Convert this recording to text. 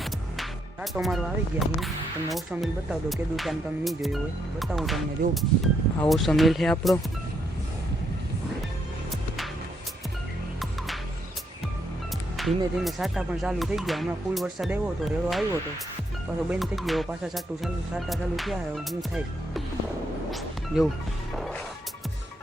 આટો મારવા આવી ગયા અહીંયા. તમને ઓસમ હિલ બતાવ દો કે દુકાન તમે નહીં જોયું હોય, બતાવું તમને. જો, આ ઓસમ હિલ છે આપણો. ધીમે ધીમે સાટા પણ ચાલુ થઈ ગયા. હમણાં ફૂલ વરસાદ આવ્યો હતો, રેડો આવ્યો હતો, પાછો બંધ થઈ ગયો. પાછા સાટા ચાલુ થયા. હવે શું થાય જો.